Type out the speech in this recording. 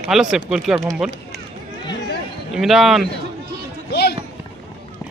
ভালো save goalkeeper Bhombol. Imran.